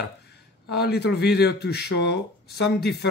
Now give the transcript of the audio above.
A little video to show some different